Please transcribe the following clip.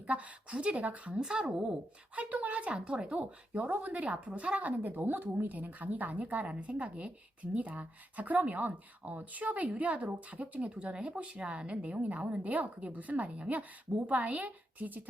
굳이 내가 강사로 활동을 하지 않더라도 여러분들이 앞으로 살아가는데 너무 도움이 되는 강의가 아닐까라는 생각이 듭니다. 자, 그러면 취업에 유리하도록 자격증에 도전을 해보시라는 내용이 나오는데요. 그게 무슨 말이냐면 모바일 디지털.